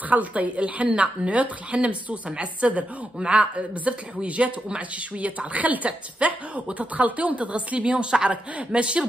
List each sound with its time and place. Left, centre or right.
0.1 s speech: right